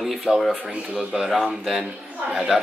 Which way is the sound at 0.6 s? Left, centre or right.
Right.